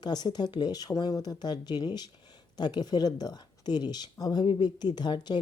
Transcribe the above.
কাছে থাকলে সময় মতো তার জিনিস তাকে ফেরত দেওয়া। 30। অভাবী ব্যক্তি ধার চাইলে।